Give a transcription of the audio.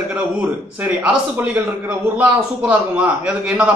இருக்கிற ஊர். சரி, அரசு பள்ளிகள் இருக்கிற ஊர்லாம் சூப்பரா இருக்குமா? எதுக்கு என்னதான்?